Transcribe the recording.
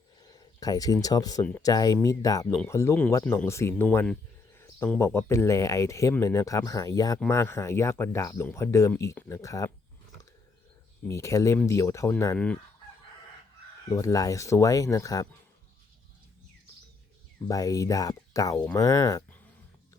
ใครชื่นชอบสนใจมีดดาบหลวงพ่อลุ่งวัดหนองสีนวล ต้องบอกว่าเป็น rare item เลยนะครับ หายากมากหายากกว่าดาบหลวงพ่อเดิมอีกนะครับ มีแค่เล่มเดียวเท่านั้น ลวดลายสวยนะครับ ใบดาบเก่ามาก